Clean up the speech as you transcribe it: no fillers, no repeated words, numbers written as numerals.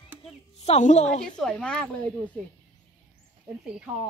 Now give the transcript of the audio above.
2 โล ที่สวยมากเลยดูสิ เป็นสีทอง